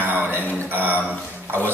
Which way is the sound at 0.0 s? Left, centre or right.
Right.